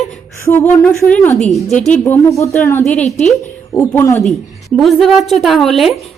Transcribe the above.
সুবর্ণসুরী নদী, যেটি ব্রহ্মপুত্র নদীর একটি উপনদী। বুঝতে পারছো তাহলে?